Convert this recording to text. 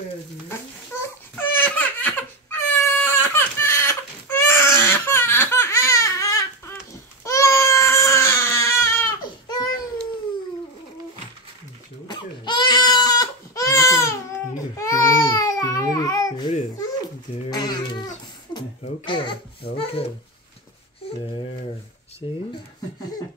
Bad news. It's okay. Here you go. Here you go. There it is. There it is. There it is. There it is. Okay. Okay. There. See?